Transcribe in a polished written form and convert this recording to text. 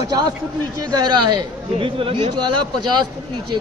50 foot नीचे गहरा है, बीच वाला 50 फुट नीचे।